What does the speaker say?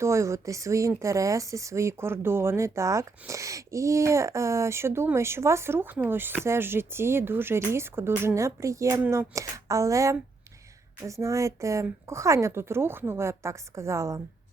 Відстоювати свої інтереси, свої кордони, так? І що думає, що у вас рухнуло все в житті дуже різко, дуже неприємно, але, знаєте, кохання тут рухнуло, я б так сказала.